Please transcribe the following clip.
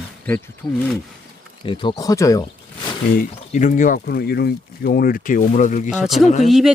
배추통이 더 커져요. 이런 게 갖고는 이런 경우는 이렇게 오므라들기 시작하잖아요. 지금 그